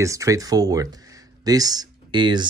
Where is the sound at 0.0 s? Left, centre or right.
Centre.